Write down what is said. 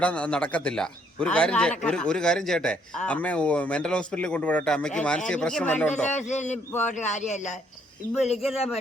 നടക്കത്തില്ല. ഒരു കാര്യം ചെയ്യട്ടെ, അമ്മ മെന്റൽ ഹോസ്പിറ്റലിൽ കൊണ്ടുപോകട്ടെ. അമ്മയ്ക്ക് മാനസിക പ്രശ്നം വല്ലതും ഉണ്ടോ? പോയിട്ട് കാര്യമല്ല. വിളിക്കുന്ന.